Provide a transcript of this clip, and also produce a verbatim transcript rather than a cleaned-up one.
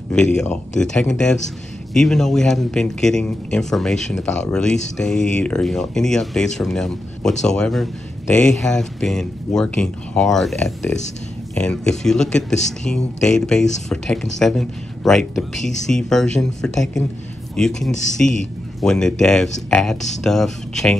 Video. The Tekken devs, even though we haven't been getting information about release date or you know any updates from them whatsoever, they have been working hard at this. And if you look at the Steam database for Tekken seven, right, the P C version for Tekken, you can see when the devs add stuff, change.